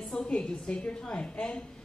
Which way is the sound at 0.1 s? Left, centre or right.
Left.